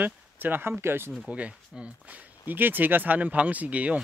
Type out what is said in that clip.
저랑 함께 할 수 있는 고개. 이게 제가 사는 방식이에요.